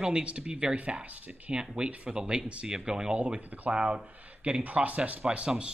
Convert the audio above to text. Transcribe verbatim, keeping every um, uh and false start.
Needs to be very fast. It can't wait for the latency of going all the way through the cloud, getting processed by some